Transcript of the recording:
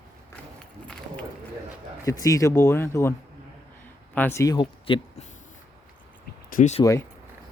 74 เทอร์โบนะทุกคน ภาษี67สวยๆ